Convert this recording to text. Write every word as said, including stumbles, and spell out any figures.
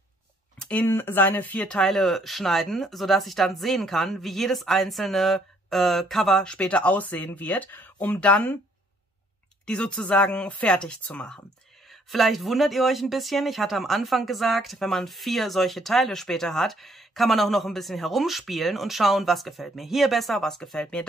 in seine vier Teile schneiden, sodass ich dann sehen kann, wie jedes einzelne äh, Cover später aussehen wird, um dann die sozusagen fertig zu machen. Vielleicht wundert ihr euch ein bisschen, ich hatte am Anfang gesagt, wenn man vier solche Teile später hat, kann man auch noch ein bisschen herumspielen und schauen, was gefällt mir hier besser, was gefällt mir